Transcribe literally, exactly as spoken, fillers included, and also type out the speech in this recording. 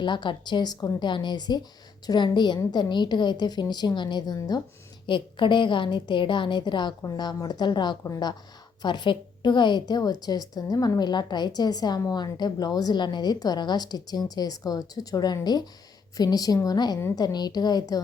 ఇలా కట్ చేసుకుంటే అనేసి. చూడండి ఎంత నీట్గా అయితే ఫినిషింగ్ అనేది ఉందో, ఎక్కడే కానీ తేడా అనేది రాకుండా, ముడతలు రాకుండా పర్ఫెక్ట్గా అయితే వచ్చేస్తుంది. మనం ఇలా ట్రై చేసాము అంటే బ్లౌజులు అనేది త్వరగా స్టిచ్చింగ్ చేసుకోవచ్చు. చూడండి ఫినిషింగ్ కూడా ఎంత నీట్గా అయితే.